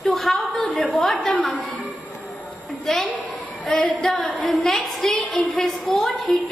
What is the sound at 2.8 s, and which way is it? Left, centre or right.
A woman's voice, centre.